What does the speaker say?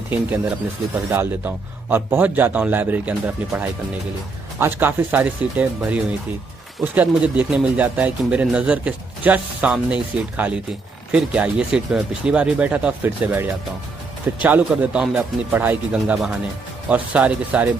Polythene के अंदर अपने स्लीपर्स डाल देता हूँ और पहुँच जाता हूँ लाइब्रेरी के अंदर अपनी पढ़ाई करने के लिए। आज काफ़ी सारी सीटें भरी हुई थी। उसके बाद मुझे देखने मिल जाता है कि मेरे नज़र के जस्ट सामने ही सीट खाली थी। फिर क्या, ये सीट पे मैं पिछली बार भी बैठा था, फिर से बैठ जाता हूँ। फिर चालू कर देता हूँ मैं अपनी पढ़ाई की गंगा बहाने और सारे के सारे।